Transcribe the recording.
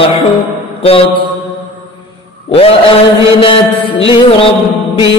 وحقت وأذنت لربها.